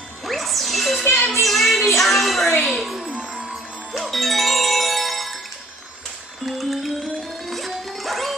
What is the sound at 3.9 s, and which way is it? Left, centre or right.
Music, centre.